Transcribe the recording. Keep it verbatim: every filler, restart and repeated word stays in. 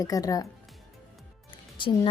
జీలకర్ర, చిన్న.